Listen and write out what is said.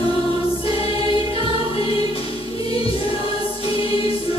Don't say nothing, he just keeps.